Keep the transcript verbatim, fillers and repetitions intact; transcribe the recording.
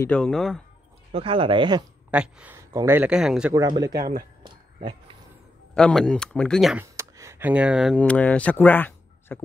Thị trường nó nó khá là rẻ ha. Đây, còn đây là cái hàng Sakura Bellecam nè. Đây. À, mình mình cứ nhầm hàng uh, Sakura.